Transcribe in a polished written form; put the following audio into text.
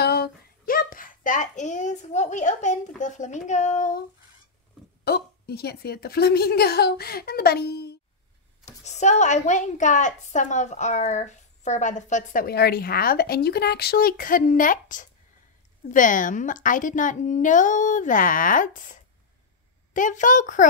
So, yep, that is what we opened, the flamingo. Oh, you can't see it, the flamingo and the bunny. So I went and got some of our Fur by the Foots that we already have, and you can actually connect them. I did not know that. They have Velcro.